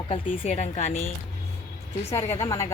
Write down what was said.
మొక్కలు తీసేయడం కానీ చూసారు కదా మన.